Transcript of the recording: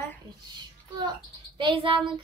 3. Bu Beyza'nın.